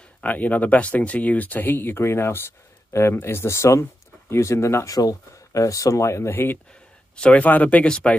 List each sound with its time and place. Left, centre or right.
0.2 s speech: left
4.8 s speech: left
7.2 s speech: centre
7.4 s speech: left